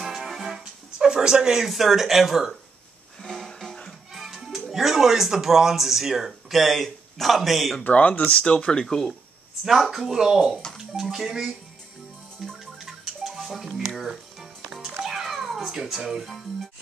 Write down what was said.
It's my first time getting third ever. You're the one who gets the bronzes here, okay? Not me. Bronze is still pretty cool. It's not cool at all. You kidding me? Fucking mirror. Let's go, Toad.